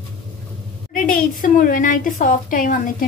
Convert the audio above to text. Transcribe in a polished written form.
Dates മുഴുവനായിട്ട് സോഫ്റ്റായി വന്നിട്ടുണ്ട്.